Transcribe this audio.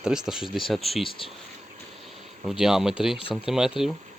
366 в діаметрі сантиметрів.